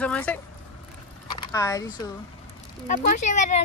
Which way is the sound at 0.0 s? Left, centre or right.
Centre.